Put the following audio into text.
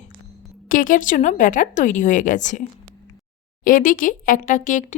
কেকের জন্য ব্যাটার তৈরি হয়ে গেছে। এদিকে একটা কেক।